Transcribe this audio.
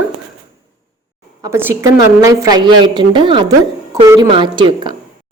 അപ്പോൾ ചിക്കൻ നന്നായി ഫ്രൈ ആയിട്ടുണ്ട്. അത് കോരി മാറ്റി വെക്കാം.